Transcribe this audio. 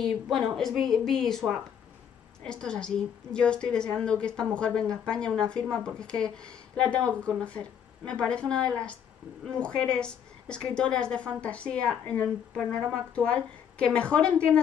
Bueno, es B-Swap. Esto es así. Yo estoy deseando que esta mujer venga a España a una firma porque es que la tengo que conocer. Me parece una de las mujeres escritoras de fantasía en el panorama actual que mejor entiende.